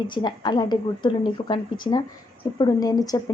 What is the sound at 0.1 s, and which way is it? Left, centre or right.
Speech, centre.